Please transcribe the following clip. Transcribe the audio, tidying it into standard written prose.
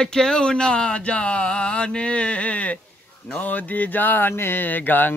কেউ না জানে, নদী জানে গাং।